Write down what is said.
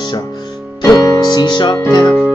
Sharp. Put C sharp down.